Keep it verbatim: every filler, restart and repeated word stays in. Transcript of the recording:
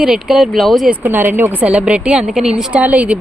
Red colour blouse వేసుకున్నారండి ఒక celebrity, అందుకని ఇన్స్టాలో ఇది.